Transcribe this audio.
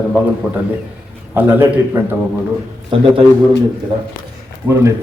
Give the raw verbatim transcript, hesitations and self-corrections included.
ಬಾಗಲಕೋಟಲ್ಲಿ, ಅಲ್ಲಿ ಅಲ್ಲೇ ಟ್ರೀಟ್ಮೆಂಟ್ ತೊಗೋಬೋದು. ತಂದೆ ತಾಯಿ ಊರಲ್ಲಿ ಇರ್ತೀರ, ಊರಲ್ಲಿ.